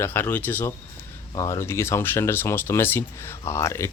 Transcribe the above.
রাখা রয়েছে সব। আর ওইদিকে সাউন্ড স্ট্যান্ডের সমস্ত মেশিন। আর।